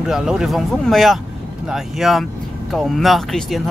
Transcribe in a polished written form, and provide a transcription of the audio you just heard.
Lo ri vawng vawng mai a, tunah hian ka awmna Christian.